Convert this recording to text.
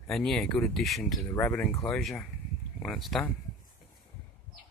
And yeah, good addition to the rabbit enclosure when it's done.